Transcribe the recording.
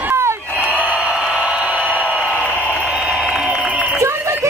চলবে।